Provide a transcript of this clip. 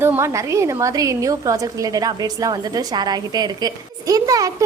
அதுவுமா நிறைய இந்த மாதிரி நியூ ப்ராஜெக்ட் ரிலேட்டடாக அப்டேட்ஸ்லாம் வந்துட்டு ஷேர் ஆகிட்டே இருக்கு. இந்த ஆக்டர்.